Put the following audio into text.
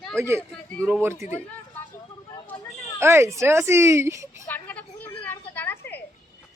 ওই যে দূরবর্তীতে। এই শ্রেয়সী।